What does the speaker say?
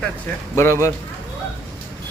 જ છે. બરાબર.